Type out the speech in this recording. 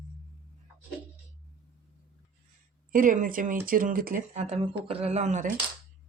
हिरव्या मिरच्या मी चिरून घेतल्यात. आता मी कुकरला लावणार आहे.